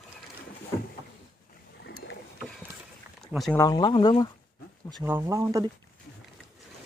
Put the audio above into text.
Masih ngelawan-ngelawan gak mah? Masih ngelawan-ngelawan tadi.